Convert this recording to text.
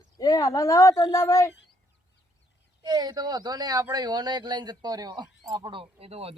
એ હાલા લાવો ચંદાભાઈ. એ તો વાંધો નહીં, આપણે યોનો એક લઈને જતો રહ્યો આપણો, એ તો વાંધો.